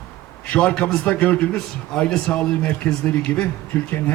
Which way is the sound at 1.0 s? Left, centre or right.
Left.